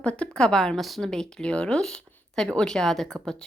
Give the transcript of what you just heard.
Kapatıp kabarmasını bekliyoruz. Tabi ocağı da kapatıyoruz.